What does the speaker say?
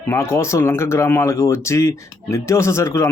మా కోసం లంక గ్రామాలకు వచ్చి నిత్యావసర సరుకులు.